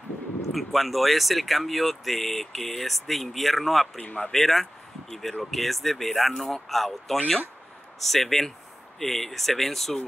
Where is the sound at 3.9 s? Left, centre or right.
Left.